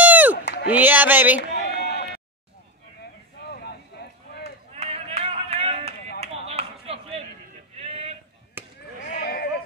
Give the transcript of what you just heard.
Yeah, baby.